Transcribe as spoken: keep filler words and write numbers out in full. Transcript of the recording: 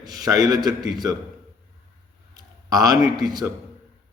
Shailaja teacher, Annie teacher.